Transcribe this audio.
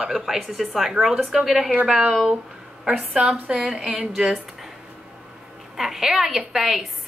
Over the place. It's just like, girl, just go get a hair bow or something and just get that hair out of your face.